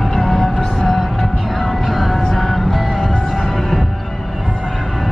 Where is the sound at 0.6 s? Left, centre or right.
Centre.